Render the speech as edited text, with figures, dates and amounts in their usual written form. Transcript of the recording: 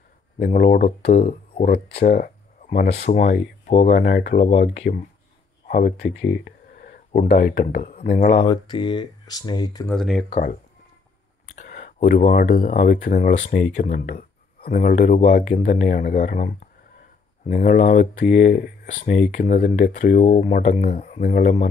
നിങ്ങളോടൊത്ത് ഉറച്ച മനസ്സുമായി പോകാനായിട്ടുള്ള ഭാഗ്യം ആ വ്യക്തിക്ക് ഉണ്ടായിട്ടുണ്ട്. നിങ്ങൾ ആ വ്യക്തിയെ സ്നേഹിക്കുന്നതിനേക്കാൾ ഒരുപാട് ആ വ്യക്തി നിങ്ങളെ സ്നേഹിക്കുന്നുണ്ട്. നിങ്ങളുടെ ഒരു ഭാഗ്യം തന്നെയാണ്. കാരണം നിങ്ങൾ ആ വ്യക്തിയെ സ്നേഹിക്കുന്നതിൻ്റെ എത്രയോ മടങ്ങ് നിങ്ങളെ.